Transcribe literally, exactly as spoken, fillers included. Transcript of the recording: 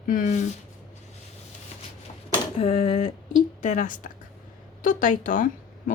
Mm. Yy, I teraz tak, tutaj to.